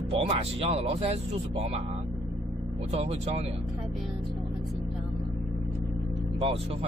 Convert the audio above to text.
宝马是一样的，劳斯莱斯就是宝马，我照样会教你。开别人的车我很紧张吗？你把我车换。